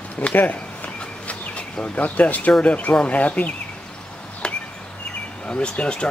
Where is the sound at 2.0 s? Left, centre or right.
Left.